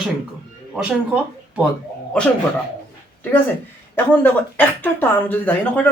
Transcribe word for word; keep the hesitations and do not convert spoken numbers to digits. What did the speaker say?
অসংখ্য অসংখ্য পদ, অসংখ্যটা, ঠিক আছে? এখন দেখো, একটা টার্ম যদি দেখি না, কয়টা?